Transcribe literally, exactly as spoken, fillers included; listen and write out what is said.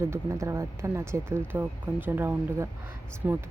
రుద్దుకున్న తర్వాత నా చేతులతో కొంచెం రౌండ్గా స్మూత్.